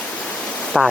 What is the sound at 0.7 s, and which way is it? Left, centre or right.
Speech, centre.